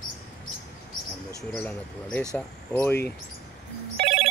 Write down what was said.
La hermosura de la naturaleza. Hoy.